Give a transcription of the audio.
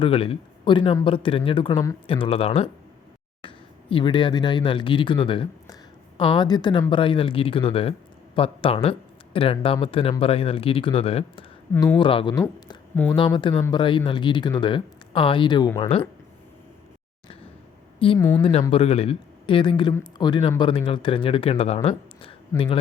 നമ്പറുകളിൽ ഒരു നമ്പർ തിരഞ്ഞെടുക്കണം എന്നുള്ളതാണ്. ഇവിടെ അതിനായി നൽകിയിരിക്കുന്നത്, ആദ്യത്തെ നമ്പറായി നൽകിയിരിക്കുന്നത് 10 ആണ്. രണ്ടാമത്തെ നമ്പറായി നൽകിയിരിക്കുന്നത് 100 ആകുന്നു. മൂന്നാമത്തെ നമ്പറായി നൽകിയിരിക്കുന്നത് 1000-വുമാണ്. ഈ മൂന്ന് നമ്പറുകളിൽ ഏതെങ്കിലും ഒരു നമ്പർ നിങ്ങൾ തിരഞ്ഞെടുക്കേണ്ടതാണ്. നിങ്ങളെ.